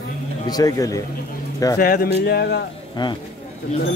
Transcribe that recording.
विषय के लिए क्या? शहद मिल जाएगा। हाँ। चंदन।